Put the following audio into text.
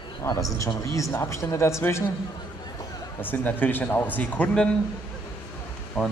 Ah, das sind schon Riesenabstände dazwischen. Das sind natürlich dann auch Sekunden.